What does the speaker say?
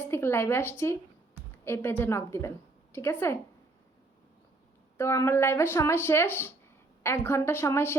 থেকে লাইভে আসছি, এই পেজে নক দিবেন, ঠিক আছে? তো আমার লাইভের সময় শেষ, 1 ঘন্টা সময় শেষ।